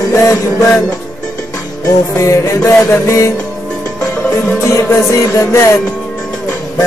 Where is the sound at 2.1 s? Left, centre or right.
Left.